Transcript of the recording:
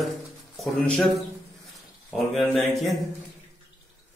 Qurinishib olgandan keyin.